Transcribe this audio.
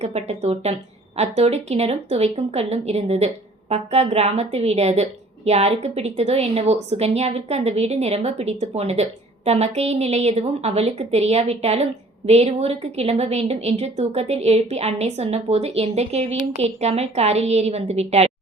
பட்ட தோட்டம். அத்தோடு கிணறும் துவைக்கும் கல்லும் இருந்தது. பக்கா கிராமத்து வீடு அது. யாருக்கு பிடித்ததோ என்னவோ, சுகன்யாவிற்கு அந்த வீடு நிரம்ப பிடித்து போனது. தமக்கையின் நிலை எதுவும் அவளுக்கு தெரியாவிட்டாலும் வேறு ஊருக்கு கிளம்ப வேண்டும் என்று தூக்கத்தில் எழுப்பி அன்னை சொன்னபோது எந்த கேள்வியும் கேட்காமல் காரில் ஏறி வந்துவிட்டாள்.